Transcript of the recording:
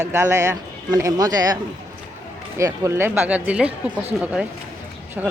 গালায়া মানে মজায়া ইয়া করলে বাগার দিলে খুব পছন্দ করে। সকাল।